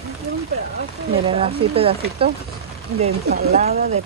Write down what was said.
Miren, así pedacitos de ensalada, de